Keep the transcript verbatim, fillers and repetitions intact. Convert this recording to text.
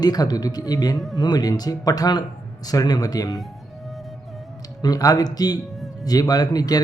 દેખાતું હતું કે એ બેન મોમેડિયન છે, પઠાણ સરનેમ હતી એમની. અને આ વ્યક્તિ જે બાળકને ક્યારે.